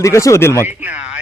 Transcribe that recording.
ती कशी होतील मग? ऐक ना.